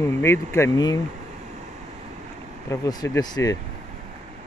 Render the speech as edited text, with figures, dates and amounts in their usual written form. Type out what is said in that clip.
No meio do caminho para você descer.